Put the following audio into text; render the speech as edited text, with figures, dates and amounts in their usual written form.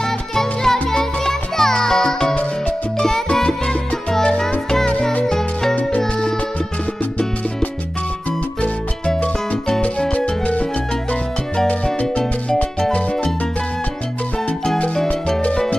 ¿Qué es lo que siento? Que reviento con las ganas de canto.